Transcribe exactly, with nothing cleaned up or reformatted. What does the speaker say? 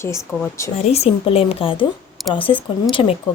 చేసుకోవచ్చు. మరీ సింపుల్ ఏం కాదు, ప్రాసెస్ కొంచెం ఎక్కువ.